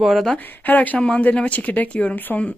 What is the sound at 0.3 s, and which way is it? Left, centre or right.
Speech, left.